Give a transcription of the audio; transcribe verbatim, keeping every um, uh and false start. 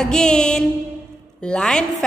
Again, lion.